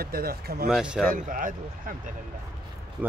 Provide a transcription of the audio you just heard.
عددات كمان ما شاء الله. بعد والحمد لله.